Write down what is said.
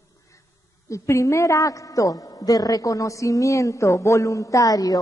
El primer acto de reconocimiento voluntario.